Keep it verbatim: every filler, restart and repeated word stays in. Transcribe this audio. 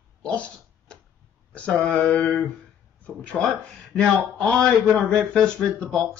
Lost. So I thought we'd try it. Now, I when I read first read the box,